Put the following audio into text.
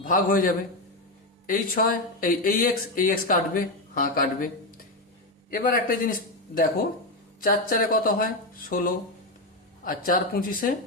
ভাগ হয়ে যাবে। এই 6, এই এক্স, এই এক্স কাটবে, হ্যাঁ কাটবে। এবার একটা জিনিস দেখো, 4 4-এ কত হয়? 16, আর 4 25-এ।